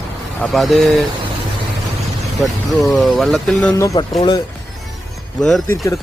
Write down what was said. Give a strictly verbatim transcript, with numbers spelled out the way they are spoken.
അപ്പോൾ അത് പെട്രോ വെള്ളത്തിൽ നിന്നും പെട്രോള് വേർതിരിച്ചെടുക്കുന്ന.